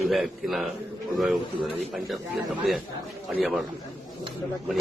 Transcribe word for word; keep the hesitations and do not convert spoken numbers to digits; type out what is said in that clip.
কিনা ওইভাবে উঠতে পারে। এই পানিটা থেকে তারপরে পানি আবার মানে।